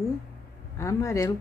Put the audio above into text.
O amarelo.